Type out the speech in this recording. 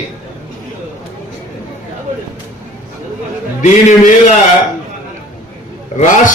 దీని మీద రాష్ట్ర.